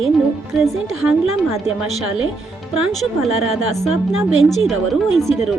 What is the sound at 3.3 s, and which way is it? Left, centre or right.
Speech, right.